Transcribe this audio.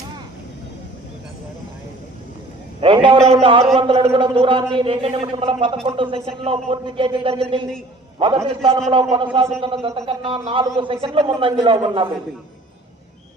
రెండవ రౌండ్ 600 అడుగుల దూరాన్ని 2 నిమిషముల 11 సెకండ్లో పూర్తి చేయడం జరిగింది. మొదటి స్థానంలో కొనసాగుతున్న జత కన్నా 4 సెకండ్ల ముందంజలో ఉన్నది.